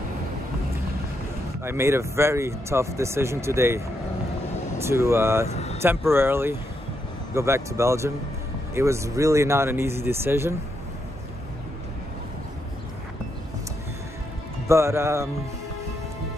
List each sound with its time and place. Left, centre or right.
1.6 s speech: centre
4.8 s speech: centre
5.5 s vehicle: left
5.8 s speech: centre
14.7 s speech: centre